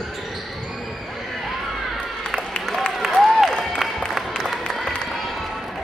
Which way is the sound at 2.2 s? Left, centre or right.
Centre.